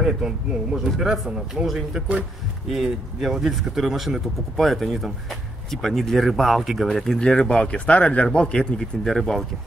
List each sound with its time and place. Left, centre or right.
0.0 s a man's voice: centre